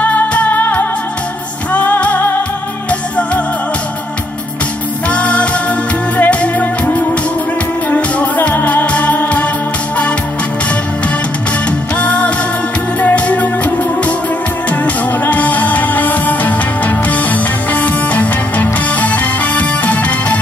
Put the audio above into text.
같은 사이에서 나는 그대 이름 부르노라. 나는 그대 이름 부르노라.